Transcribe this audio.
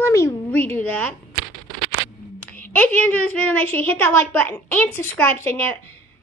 Let me redo that. If you enjoyed this video, make sure you hit that like button and subscribe so you never.